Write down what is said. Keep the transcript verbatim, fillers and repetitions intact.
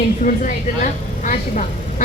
Influencer ആയിട്ടുള്ള ആഷിബ.